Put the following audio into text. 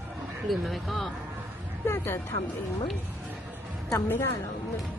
หรือไม่ก็ น่าจะทำเองมั้งจำไม่ได้แล้ว